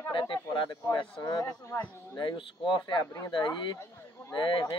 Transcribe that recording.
Pré-temporada começando, né? E os cofres abrindo aí, né? Vem.